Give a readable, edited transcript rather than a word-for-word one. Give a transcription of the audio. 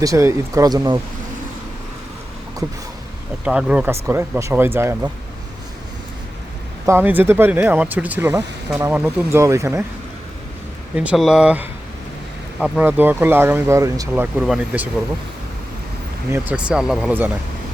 দেশে ঈদ করার জন্য খুব একটা আগ্রহ কাজ করে বা সবাই যায় আমরা। তা আমি যেতে পারি নাই, আমার ছুটি ছিল না, কারণ আমার নতুন জব এখানে। ইনশাল্লাহ আপনারা দোয়া করলে আগামীবার ইনশাল্লাহ কুরবানির দেশে করব, নিয়ত রাখছি, আল্লাহ ভালো জানে।